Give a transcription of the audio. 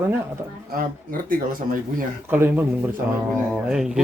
Atau Ngerti kalau sama ibunya. Kalau ibu mengerti. Sama ibunya, ya. 예, 이게.